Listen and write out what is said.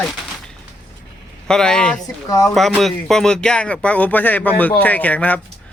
เท่าไหร่ 59 ปลาหมึกปลาหมึกย่างปลาโอ้ไม่ใช่ปลาหมึกแช่แข็งนะครับ